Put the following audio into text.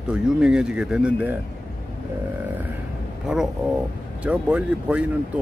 또 유명해지게 됐는데, 바로 저 멀리 보이는 또